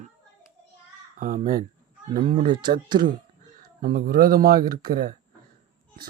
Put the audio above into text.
ஆமென். நம்முடைய சத்துரு, நமக்கு விரோதமாக இருக்கிற.